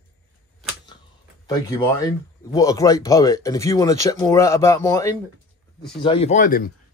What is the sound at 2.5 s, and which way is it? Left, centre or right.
Speech, centre.